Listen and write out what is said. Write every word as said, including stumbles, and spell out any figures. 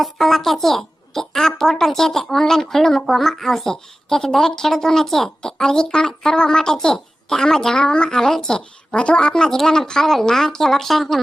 દસ કલાકે છે તે આ પોર્ટલ છે તે ઓનલાઈન ખુલ્લું મૂકવામાં આવશે. તેથી દરેક ખેડૂતોને છે તે અરજી કરવા માટે છે તે આમાં જણાવવામાં આવેલ છે. વધુ આપના જિલ્લાના ફાળવેલ નાણાકીય લક્ષ્યાંકને.